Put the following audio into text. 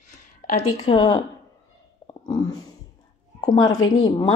Adică, cum ar veni,